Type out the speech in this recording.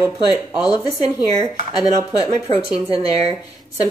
We'll put all of this in here, and then I'll put my proteins in there.